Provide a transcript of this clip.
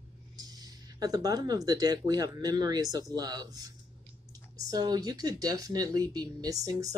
At the bottom of the deck, we have memories of love. So you could definitely be missing